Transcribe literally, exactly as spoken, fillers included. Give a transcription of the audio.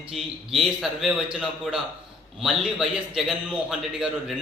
ఏ survey వచ్చినా కూడా మళ్ళీ వైఎస్ జగన్మోహన్ రెడ్డి గారు.